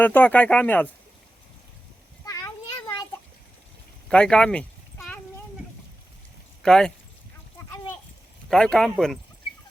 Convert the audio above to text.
तो काय काम आहे आज? काय काम आहे? काय काय काम पण?